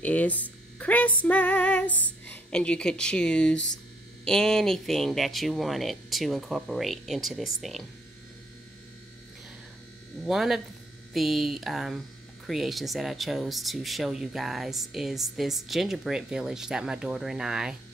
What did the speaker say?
Is Christmas, and you could choose anything that you wanted to incorporate into this theme. One of the creations that I chose to show you guys is this gingerbread village that my daughter and I